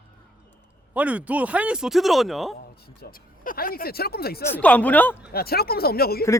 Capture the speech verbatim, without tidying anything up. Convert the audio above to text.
아니 너 하이닉스 어떻게 들어갔냐? 아 진짜. 하이닉스에 체력 검사 있어야 돼. 축구 안 보냐? 야, 체력 검사 없냐 거기? 그러니까.